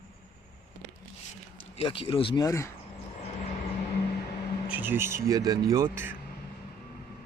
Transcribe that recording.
Jaki rozmiar? 31J.